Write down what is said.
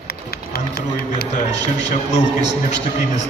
Antroji vieta širšiaplaukis nykštukinis.